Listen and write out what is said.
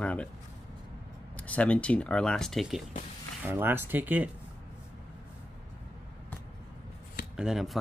Have it. 17, our last ticket. Our last ticket. And then I'm